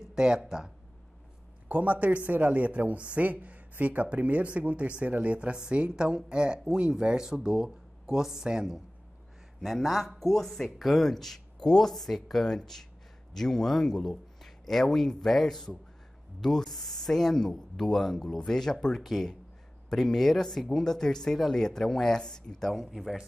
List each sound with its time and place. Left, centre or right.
0.1 s speech: centre
1.7 s speech: right; by 8.8 s centre
9.6 s speech: centre
22.7 s speech: centre